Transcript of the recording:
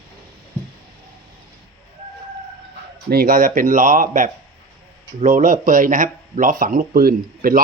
นี่ก็จะเป็นล้อแบบ roller เปยนะครับล้อฝังลูกปืนเป็นล้อ